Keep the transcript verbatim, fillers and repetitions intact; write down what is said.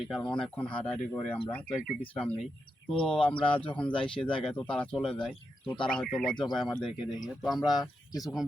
কারণ অনেকক্ষণ হাঁটাহাঁটি করে আমরা তো একটু বিশ্রাম নেই। তো আমরা যখন যাই সে জায়গায় তো তারা চলে যায়, তো তারা হয়তো লজ্জা পায় আমাদেরকে দেখে। তো আমরা কিছুক্ষণ।